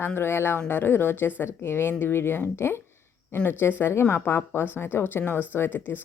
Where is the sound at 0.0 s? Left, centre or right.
Left.